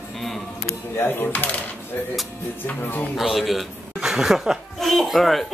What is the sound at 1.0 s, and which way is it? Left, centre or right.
Coin, left.